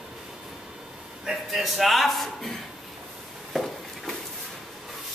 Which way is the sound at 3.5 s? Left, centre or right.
Centre.